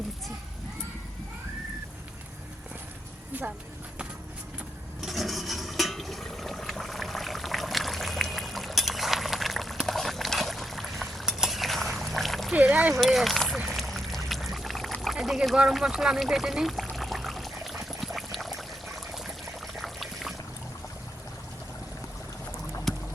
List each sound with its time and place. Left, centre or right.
3.3 s speech: centre
4.9 s water: centre
9.8 s boiling: centre
12.5 s a sound: centre
12.9 s speech: centre
13.7 s boat: centre
15.0 s a sound: centre
19.7 s pour: centre
22.9 s boat: centre